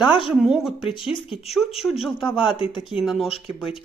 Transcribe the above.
Даже могут при чистке чуть-чуть желтоватые такие на ножке быть.